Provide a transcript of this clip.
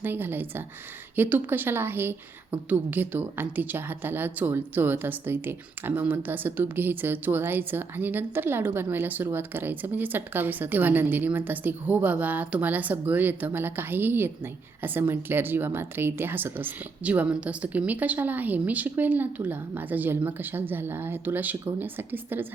नाही घालायचा. हे तूप कशाला आहे? मग तूप घेतो आणि तिच्या हाताला चोळत असतो इथे. आणि मग म्हणतो असं तूप घ्यायचं, चोळायचं आणि नंतर लाडू बनवायला सुरुवात करायचं, म्हणजे चटका बसत. तेव्हा नंदिनी म्हणत असते, हो बाबा तुम्हाला सगळं येतं, मला काहीही येत नाही. असं म्हटल्यावर जीवा मात्र इथे हसत असतो. जीवा म्हणत असतो की मी कशाला आहे, मी शिकवेल ना तुला, माझा जन्म कशाला झाला आहे, तुला शिकवण्यासाठीच तर.